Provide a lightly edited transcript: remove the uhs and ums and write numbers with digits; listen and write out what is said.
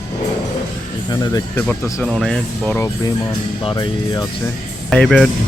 এখানে দেখতে পারতেছেন অনেক বড় বিমান দাঁড়িয়ে আছে, প্রাইভেট।